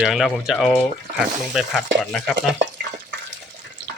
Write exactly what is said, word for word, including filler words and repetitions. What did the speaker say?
ลืองแล้วผมจะเอาผักลงไปผัดก่อนนะครับเนาะ